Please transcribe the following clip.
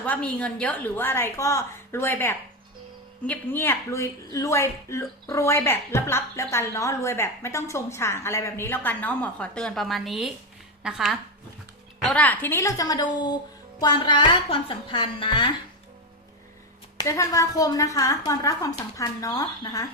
ว่ามีเงินเยอะหรือว่าอะไรก็รวยแบบ เงียบๆรวยรวยรวยแบบลับๆแล้วกันเนาะรวยแบบไม่ต้องชงฉางอะไรแบบนี้แล้วกันเนาะหมอขอเตือนประมาณนี้นะคะ เอาล่ะทีนี้เราจะมาดูความรักความสัมพันธ์นะ เดือนธันวาคมนะคะ ความรักความสัมพันธ์เนาะนะคะ